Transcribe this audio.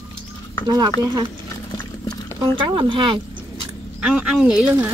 Mẹ lột ra hả? Con cắn làm hai. Ăn vậy luôn hả?